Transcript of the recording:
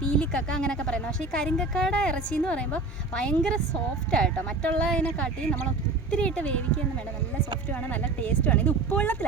പീലിക്കക്ക അങ്ങനെയൊക്കെ പറയുന്നത്. പക്ഷേ ഈ കരിങ്കക്കയുടെ ഇറച്ചി എന്ന് പറയുമ്പോൾ ഭയങ്കര സോഫ്റ്റായിട്ടോ, മറ്റുള്ളതിനെക്കാട്ടി നമ്മൾ ഒത്തിരി ഇട്ട് വേവിക്കുകയൊന്നും വേണ്ട, നല്ല സോഫ്റ്റുമാണ്, നല്ല ടേസ്റ്റുമാണ്. ഇത് ഉപ്പുവെള്ളത്തിലാണ്.